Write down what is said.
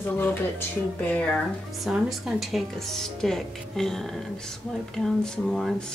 It's a little bit too bare, so I'm just going to take a stick and swipe down some more and